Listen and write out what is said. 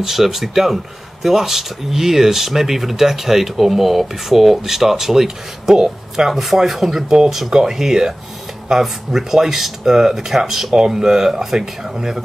Service. They don't. They last years, maybe even a decade or more before they start to leak. But out of the 500 boards I've got here, I've replaced the caps on, I think, how many have I